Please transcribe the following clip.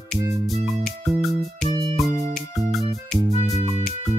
(no speech)